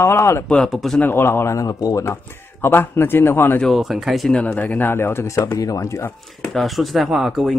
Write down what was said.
欧啦，不是那个欧啦欧啦那个波纹啊，好吧，那今天的话呢，就很开心的呢，来跟大家聊这个小比例的玩具啊。说实在话啊，各位。